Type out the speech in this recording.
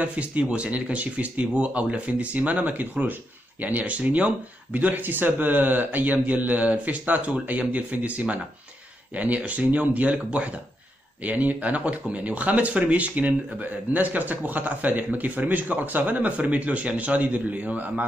ال festivos، يعني اللي كان شي festivo أو لا fin de semana ما كيدخلوش، يعني 20 يوم بدون احتساب أيام ديال الفيستات والأيام ديال fin de semana، يعني 20 يوم ديالك بوحدها. يعني أنا قلت لكم يعني واخا ما تفرميش، كاين الناس كيرتكبوا خطأ فادح، ما كيفرميش كيقول لك صافي أنا ما فرميتلوش، يعني اش غادي يدير لي؟ ما.